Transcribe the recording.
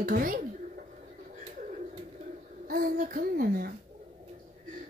Coming? Oh, they're not coming or not.